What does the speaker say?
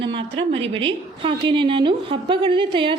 ಮಾತ್ರ ಮರಿಬೇಡಿ. ಹಾಗೆಯೇ ನಾನು ಹಬ್ಬಗಳಲ್ಲಿ ತಯಾರಿಸಿ.